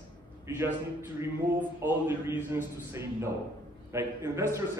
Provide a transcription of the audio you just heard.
You just need to remove all the reasons to say no. Like investors.